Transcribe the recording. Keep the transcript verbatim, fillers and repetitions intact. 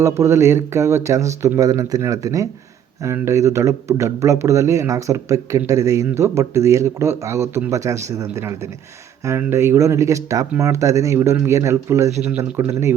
ದೊಡ್ಡಬಳ್ಳಾಪುರದಲ್ಲಿ ಏರಿಕೆ ಆಗೋ ಚಾನ್ಸಸ್ ತುಂಬ ಇದೆ ಅಂತಲೇ ಹೇಳ್ತೀನಿ. ಆ್ಯಂಡ್ ಇದು ದೊಡ್ಡ ದೊಡ್ಡಬಳ್ಳಾಪುರದಲ್ಲಿ ನಾಲ್ಕು ಸಾವಿರ ರೂಪಾಯಿ ಕ್ವಿಂಟಲ್ ಇದೆ ಇಂದು. ಬಟ್ ಇದು ಏರಿಕೆ ಕೂಡ ಆಗೋ ತುಂಬ ಚಾನ್ಸಸ್ ಇದೆ ಅಂತಲೇ ಹೇಳ್ತೀನಿ. ಆ್ಯಂಡ್ ಈ ವಿಡಿಯೋನ ಇಲ್ಲಿಗೆ ಸ್ಟಾಪ್ ಮಾಡ್ತಾ ಇದ್ದೀನಿ. ಈ ವಿಡಿಯೋ ನಿಮ್ಗೆ ಏನು ಹೆಲ್ಪ್ಫುಲ್ ಅನಿಸಿದೆ ಅಂತ ಅಂದ್ಕೊಂಡಿದ್ದೀನಿ.